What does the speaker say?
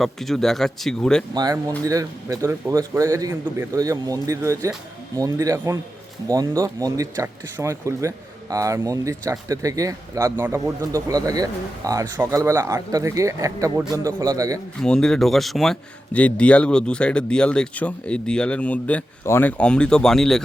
সব কিছু দেখাচ্ছি ঘুরে। মায়ের মন্দিরের ভেতরে প্রবেশ করে গেছি, কিন্তু ভেতরে যে মন্দির রয়েছে মন্দির এখন বন্ধ। মন্দির 4টের সময় খুলবে, আর মন্দির 4টে থেকে রাত 9টা পর্যন্ত খোলা থাকে, আর সকালবেলা 8টা থেকে 1টা পর্যন্ত খোলা থাকে। মন্দিরে ঢোকার সময় যে দিয়ালগুলো, দু সাইডে দিয়াল দেখছো, এই দিয়ালের মধ্যে অনেক অমৃত বাণী লেখা।